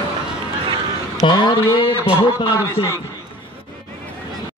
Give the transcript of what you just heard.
और ये बहुत बड़ा मिस्टेक।